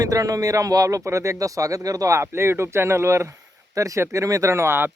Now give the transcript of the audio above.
मित्रांनो, मी रामभाऊ आपलं परत एकदा स्वागत करतो आपल्या यूट्यूब चॅनलवर. तर शेतकरी मित्रांनो,